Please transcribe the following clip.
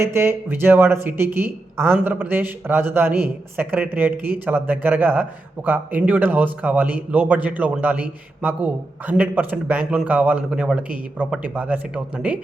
అయితే విజయవాడ సిటీకి, ఆంధ్రప్రదేశ్ రాజధాని సెక్రటరియట్కి చాలా దగ్గరగా ఒక ఇండివిజువల్ హౌస్ కావాలి, లో బడ్జెట్లో ఉండాలి, మాకు 100% బ్యాంక్ లోన్ కావాలనుకునే వాళ్ళకి ఈ ప్రాపర్టీ బాగా సెట్ అవుతుందండి.